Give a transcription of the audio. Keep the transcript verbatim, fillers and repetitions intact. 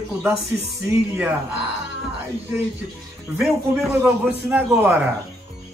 Da Sicília. Ai, gente, venham comigo, eu vou ensinar agora.